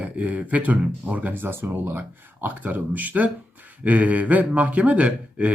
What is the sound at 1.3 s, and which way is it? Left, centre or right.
Speech, right.